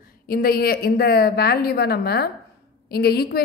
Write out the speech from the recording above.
இந்த வேல்யூவை நம்ம இங்கே.